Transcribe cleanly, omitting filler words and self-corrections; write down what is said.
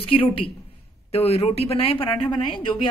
उसकी रोटी। तो रोटी बनाएं, पराठा बनाएं, जो भी।